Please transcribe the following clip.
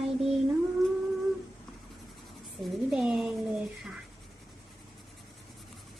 ดีเนาะ สีแดงเลยค่ะ